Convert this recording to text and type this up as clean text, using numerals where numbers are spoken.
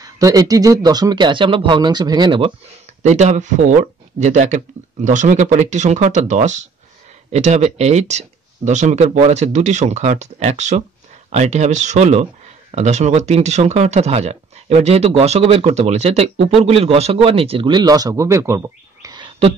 তো এটি যেহেতু দশমিকে আছে আমরা ভগ্নাংশে ভেঙে নেব। তো এটা হবে 4, যেহেতু একের দশমিকের পর একটি সংখ্যা অর্থাৎ 10, এটা হবে 8, দশমিকের পর আছে দুটি সংখ্যা অর্থাৎ 100, আর এটি হবে 16, দশমিকের পর তিনটি সংখ্যা অর্থাৎ 1000। এবার যেহেতু গসাগু বের করতে বলেছে তাই উপরগুলির গসাগু আর নিচেরগুলির লসাগু বের করব। তো